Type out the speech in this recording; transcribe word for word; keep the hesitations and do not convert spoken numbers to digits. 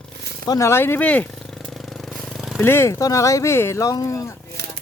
ต้นอะไรนี่พี่ พี่ลี่ต้นอะไรพี่ลอง